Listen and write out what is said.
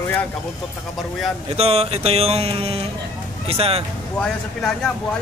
Baruyan, kabuntot na kabaruyan. Ito yung isa. Buhaya sa pilahan niya, buhaya.